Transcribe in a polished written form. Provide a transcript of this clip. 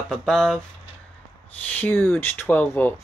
Up above, huge 12-volt.